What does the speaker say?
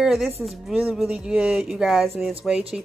This is really, really good, you guys, and it's way cheaper.